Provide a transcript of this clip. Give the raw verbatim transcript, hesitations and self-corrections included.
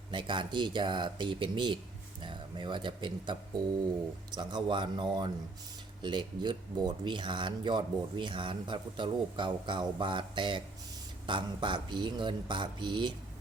ในการที่จะตีเป็นมีดนะไม่ว่าจะเป็นตะปู สังฆวานอน เหล็กยึดโบสถ์วิหาร ยอดโบสถ์วิหาร พระพุทธรูปเก่าๆบาทแตก ตังปากผีเงินปากผี